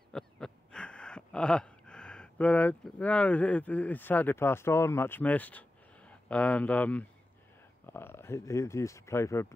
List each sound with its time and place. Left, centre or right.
0.1 s gasp: centre
7.8 s speech: centre